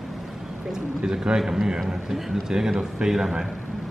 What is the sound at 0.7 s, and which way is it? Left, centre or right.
A man's voice, centre.